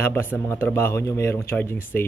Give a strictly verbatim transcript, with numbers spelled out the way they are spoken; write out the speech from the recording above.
Labas ng mga trabaho nyo, mayroong charging station.